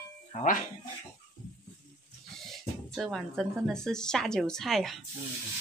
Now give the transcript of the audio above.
好了，这碗真正的是下酒菜呀。